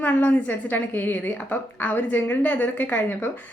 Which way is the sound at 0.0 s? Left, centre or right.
Left.